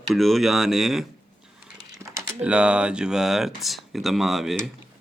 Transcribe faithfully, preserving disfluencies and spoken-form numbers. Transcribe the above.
Blue yani lacivert ya da mavi.